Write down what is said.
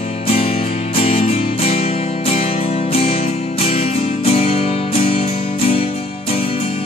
(no speech)